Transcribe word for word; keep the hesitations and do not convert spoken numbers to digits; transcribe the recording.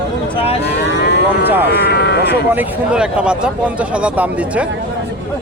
পঞ্চাশ। দর্শক, অনেক সুন্দর একটা বাচ্চা, পঞ্চাশ হাজার দাম দিচ্ছে।